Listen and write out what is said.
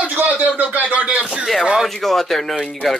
Why would you go out there with no goddamn shoes? Yeah, why would you go out there knowing you got a